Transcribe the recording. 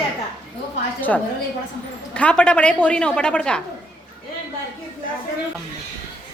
चल, खा पटापट. ए पोरी नो, पटापट खा.